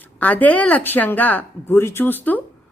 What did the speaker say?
అదే లక్ష్యంగా గురి చూస్తూ.